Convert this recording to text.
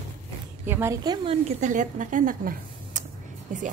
Yuk mari kemon kita lihat anak-anak. Nah, ini si.